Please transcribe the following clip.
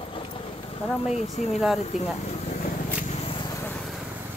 Parang may similarity nga.